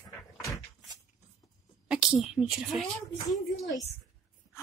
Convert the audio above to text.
Aqui, mentira, foi aqui. O vizinho viu nós.